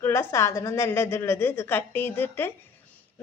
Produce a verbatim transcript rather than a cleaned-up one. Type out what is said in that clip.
ഉള്ള സാധനമൊന്നുമല്ല ഇതുള്ളത്. ഇത് കട്ട് ചെയ്തിട്ട്.